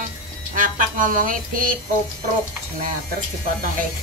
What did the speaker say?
Ngapak ngomongnya dipupruk. Nah, terus dipotong kayak.